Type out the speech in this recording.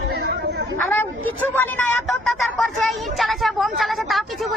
আমরা কিছু বলি না, এত অত্যাচার করছে, ইট চালাচ্ছে, বোম চালাচ্ছে, তাও কিছু।